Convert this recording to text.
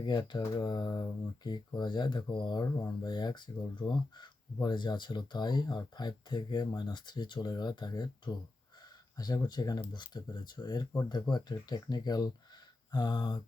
একটা কি করা যায় দেখো, আর 1 by x equal to উপরে যা ছিল তাই, আর 5 থেকে -3 চলে গেলে থাকে 2। আশা করছি এখানে বুঝতে পেরেছো। এরপর দেখো একটা টেকনিক্যাল।